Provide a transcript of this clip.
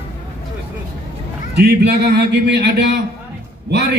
Di belakang Hakimi ada Wari.